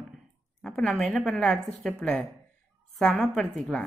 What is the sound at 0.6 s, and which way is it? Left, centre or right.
A woman's voice, centre.